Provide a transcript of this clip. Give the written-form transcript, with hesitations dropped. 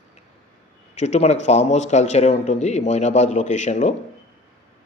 చుట్టూ మనకు farm house కల్చరే ఉంటుంది ఈ మొయినాబాద్ లొకేషన్లో.